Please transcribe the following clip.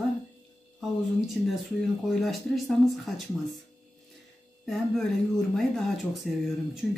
Havuzun içinde suyunu koyulaştırırsanız kaçmaz. Ben böyle yoğurmayı daha çok seviyorum. Çünkü